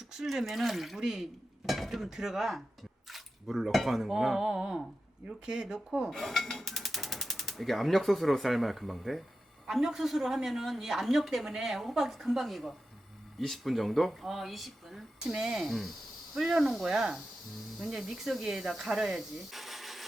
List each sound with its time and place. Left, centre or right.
0.1 s a woman's voice: centre
6.1 s a woman's voice: centre
15.3 s speech: centre
15.5 s a woman's voice: centre